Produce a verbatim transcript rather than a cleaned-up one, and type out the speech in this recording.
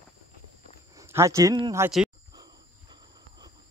Hai chín, hai chín.